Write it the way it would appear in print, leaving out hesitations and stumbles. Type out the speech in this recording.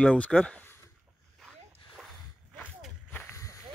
A buscar.